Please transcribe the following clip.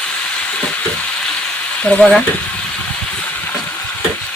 तर बघा.